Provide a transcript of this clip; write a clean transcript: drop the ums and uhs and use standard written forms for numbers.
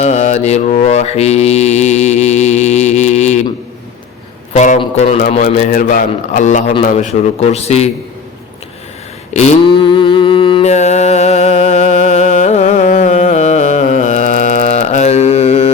রহিম। পরম করুণাময় মেহেরবান আল্লাহর নামে শুরু করছি। ইন্না।